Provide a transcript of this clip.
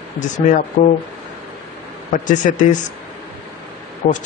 जिसमें आपको 25 से 30 क्वेश्चन।